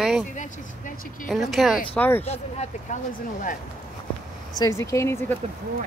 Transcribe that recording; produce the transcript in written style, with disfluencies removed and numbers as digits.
See, that's your And look how it's flourished. Doesn't have the colours and all that. So zucchinis have got the bright.